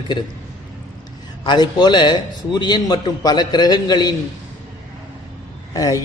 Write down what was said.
இருக்கிறது. அதைப்போல சூரியன் மற்றும் பல கிரகங்களின்.